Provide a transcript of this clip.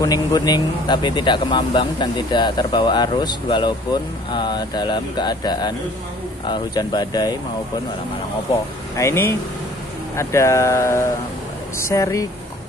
Kuning-kuning tapi tidak kemambang dan tidak terbawa arus walaupun dalam keadaan hujan badai maupun malang-malang opo. Nah, ini ada seri.